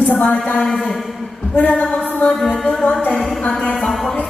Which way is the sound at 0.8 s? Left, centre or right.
Centre.